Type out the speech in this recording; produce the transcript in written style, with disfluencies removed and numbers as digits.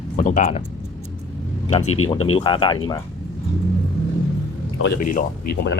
มันต้องกล้านะ งาน4 ปีหนจะมีลูกค้ากล้าอย่างนี้มา เขาก็จะไปรีรอหวีผมพัฒนา